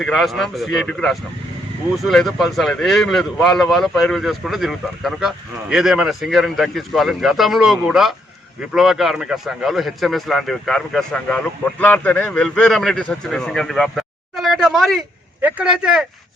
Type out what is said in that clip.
రాసినాం, సిఐటికి రాసినాం. ఊసు లేదు, పల్సా లేదు, ఏం లేదు. వాళ్ళ వాళ్ళ పైరులు చేసుకుంటూ తిరుగుతారు. కనుక ఏదేమైనా సింగరేణిని దక్కించుకోవాలని గతంలో కూడా విప్లవ కార్మిక సంఘాలు, హెచ్ఎంఎస్ లాంటి కార్మిక సంఘాలు కొట్లాడితేనే వెల్ఫేర్ అమ్యూనిటీస్ వచ్చినాయి సింగరేణి వ్యాప్తంగా. మారి ఎక్కడైతే.